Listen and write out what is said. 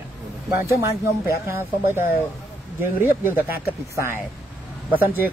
បាទអញ្ចឹងបានខ្ញុំប្រាប់ថាសូម្បីតែយើងរៀបយើងត្រូវការគិតពីខ្សែបើសិនជា។